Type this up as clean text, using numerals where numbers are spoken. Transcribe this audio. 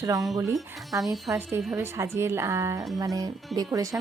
রঙ্গোলি আমি ফার্স্ট এইভাবে সাজিয়ে মানে ডেকোরেশন।